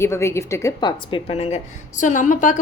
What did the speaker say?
Give away கிஃப்ட்டுக்கு participate பண்ணுங்கள். So நம்ம பார்க்க